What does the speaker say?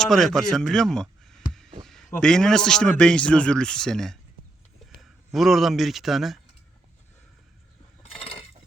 Para yapar sen biliyor musun? Beynine Bak, bunlar bana sıçtı mı beyinsiz özürlüsü seni. Vur oradan bir iki tane.